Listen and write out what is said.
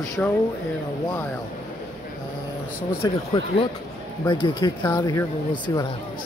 Show in a while. So let's take a quick look. We might get kicked out of here, but we'll see what happens.